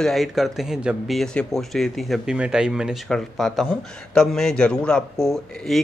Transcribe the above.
Guide करते हैं। जब भी ऐसे पोस्ट रहती है, जब भी मैं टाइम मैनेज कर पाता हूँ, तब मैं ज़रूर आपको एक।